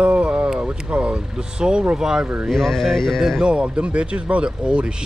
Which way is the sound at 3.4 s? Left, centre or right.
Right.